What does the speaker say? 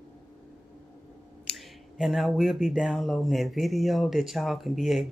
And I will be downloading that video that y'all can be able